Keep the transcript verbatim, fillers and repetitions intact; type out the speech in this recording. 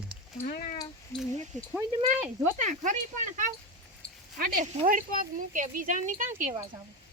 ધાણા ને મેથી ખોઈડમાં જોતા ખરી, પણ હાવ આડે ઘોડ પગ મૂકે, બીજાની કાં કેવા જાવ.